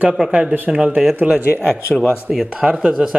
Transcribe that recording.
प्रकाश दिसून राहिला त्याच्यात तुला जे ॲक्च्युअल वास्तव यथार्थ जसं.